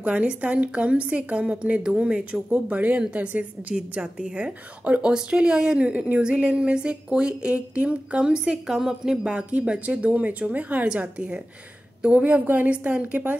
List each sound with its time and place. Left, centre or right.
0.0 s a woman's voice: centre